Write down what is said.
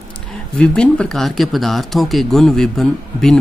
विभिन्न प्रकार के पदार्थों के गुण विभिन्न।